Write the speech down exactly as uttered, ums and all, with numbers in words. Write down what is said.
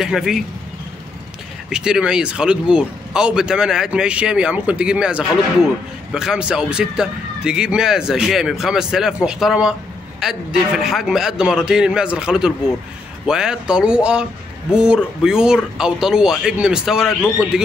إحنا فيه. اشتري معيز خليط بور أو بثمنها هات معيز شامي. يعني ممكن تجيب معزة خليط بور بخمسة أو بسته، تجيب معزة شامي بخمس آلاف محترمه قد في الحجم قد مرتين المعزه الخليط البور. وهات طلوقه بور pure أو طلوقه ابن مستورد ممكن تجيب.